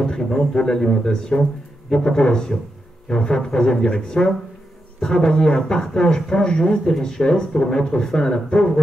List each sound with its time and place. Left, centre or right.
0.0 s speech: centre